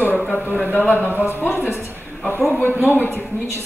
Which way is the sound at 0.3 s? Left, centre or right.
Left.